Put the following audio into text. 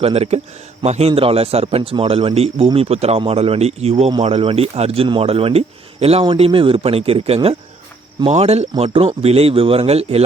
வந்திருக்கு. மஹேந்திராவில் சர்பஞ்ச் மாடல் வண்டி, பூமிபுத்ரா மாடல் வண்டி, யுவோ மாடல் வண்டி, அர்ஜுன் மாடல் வண்டி எல்லா வண்டியுமே விற்பனைக்கு இருக்குங்க. மாடல் மற்றும் விலை விவரங்கள் எல்லா.